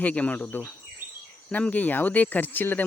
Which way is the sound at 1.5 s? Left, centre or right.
Left.